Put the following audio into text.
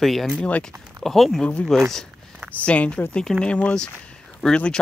The ending, like, the whole movie was Sandra, I think her name was, really